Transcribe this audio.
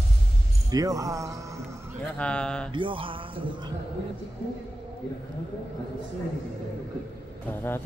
리오하. 리오하. 리오하.